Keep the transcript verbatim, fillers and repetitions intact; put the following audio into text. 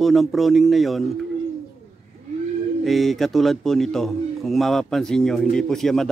Po ng pruning na yon, eh katulad po nito, kung mapapansin nyo, hindi po siya